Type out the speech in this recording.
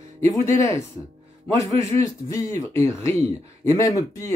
Et vous délaisse. Moi, je veux juste vivre et rire. Et même pire.